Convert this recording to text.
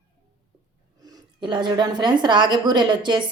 ఇలా చూడండి ఫ్రెండ్స్, రాగి బూరెలు వచ్చేసి.